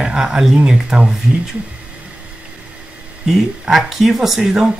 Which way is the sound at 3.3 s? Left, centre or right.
Centre.